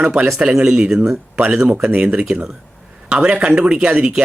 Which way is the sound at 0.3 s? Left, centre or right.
Centre.